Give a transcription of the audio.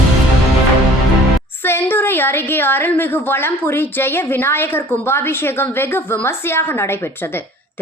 செந்துறை அருகே அருள்மிகு வலம்புரி ஜெய விநாயகர் கும்பாபிஷேகம் வெகு விமர்சையாக நடைபெற்றது.